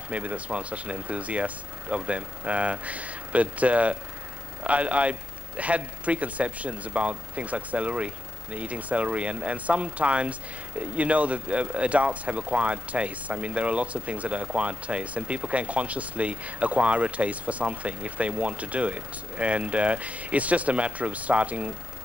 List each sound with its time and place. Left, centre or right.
0.1 s speech: right